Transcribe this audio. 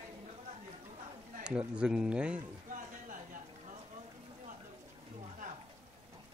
Lợn rừng đấy.